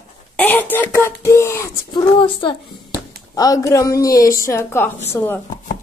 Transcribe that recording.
Это капец! Просто огромнейшая капсула.